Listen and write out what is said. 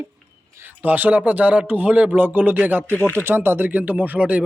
তো আসলে আপনারা যারা টু হোলের ব্লকগুলো দিয়ে গাঁথনি করতে চান তাদের কিন্তু মশলাটা।